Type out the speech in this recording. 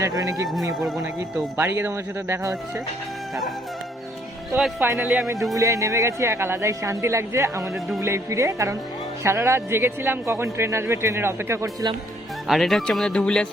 ট্রেনে কি ঘুমিয়ে পড়বো নাকি। তো বাড়ি গিয়ে তোমাদের সাথে দেখা হচ্ছে, টাটা। তো আজ ফাইনালি আমি ধুবুলিয়ায় নেমে গেছি, এক আলাদাই শান্তি লাগছে আমাদের ধুবুলিয়ায় ফিরে, কারণ সারা রাত জেগেছিলাম কখন ট্রেন আসবে, ট্রেনের অপেক্ষা করছিলাম। আর এটা হচ্ছে আমাদের ধুবুলিয়া।